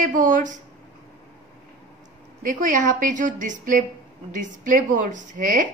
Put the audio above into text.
Boards. देखो यहाँ पे जो डिस्प्ले बोर्ड्स है।